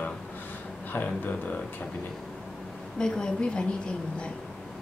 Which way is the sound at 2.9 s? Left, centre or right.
Centre.